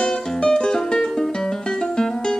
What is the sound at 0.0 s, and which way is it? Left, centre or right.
Music, centre.